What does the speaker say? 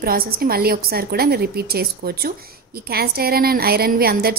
ప్రాసెస్ని మళ్ళీ ఒకసారి కూడా మీరు రిపీట్ చేసుకోవచ్చు. ఈ cast iron and ఐరన్వి అందరి